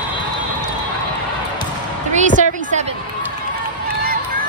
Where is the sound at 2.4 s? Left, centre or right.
Right.